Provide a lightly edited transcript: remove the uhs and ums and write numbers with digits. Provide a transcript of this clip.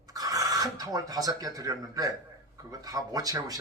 큰 통을 5개 드렸는데 그거 다 못 채우셨.